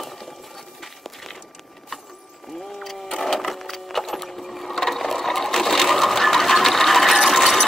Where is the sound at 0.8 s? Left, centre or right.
Centre.